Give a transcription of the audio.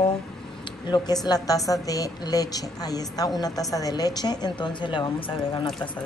Lo que es la taza de leche. Ahí está, una taza de leche. Entonces le vamos a agregar una taza de